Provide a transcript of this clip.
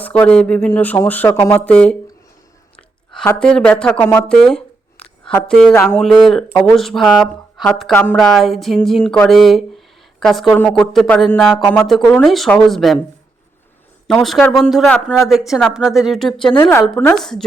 করে বিভিন্ন সমস্যা কমাতে, হাতের ব্যথা কমাতে, হাতের আঙুলের অবশভাব, হাত কামড়ায়, ঝিনঝিন করে, কাজকর্ম করতে পারেন না, কমাতে করুন এই সহজ ব্যায়াম। নমস্কার বন্ধুরা, আপনারা দেখছেন আপনাদের ইউটিউব চ্যানেল আলপনাস।